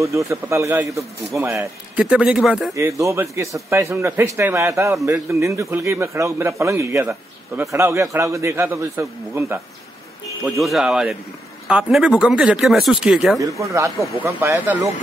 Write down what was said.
जोर से पता लगा कि तो भूकंप आया है। कितने बजे की बात है? ये 2:27 में फिक्स टाइम आया था और मेरे एकदम नींद भी खुल गई। मैं खड़ा हो, मेरा पलंग हिल गया था, तो मैं खड़ा हो गया। खड़ा होकर देखा तो सब भूकंप था, बहुत जोर से आवाज आ रही थी। आपने भी भूकंप के झटके महसूस किए क्या? बिल्कुल, रात को भूकंप आया था, लोग।